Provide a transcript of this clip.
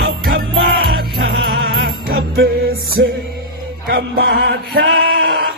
Ka matla, ka bese, ka matla.